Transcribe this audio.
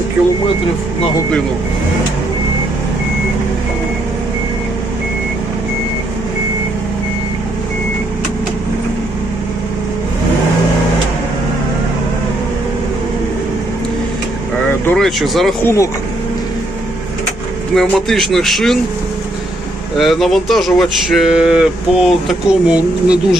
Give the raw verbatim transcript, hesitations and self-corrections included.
Кілометрів на годину. До речі, за рахунок пневматичних шин навантажувач по такому не дуже